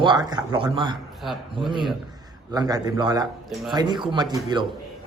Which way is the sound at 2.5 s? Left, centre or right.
Centre.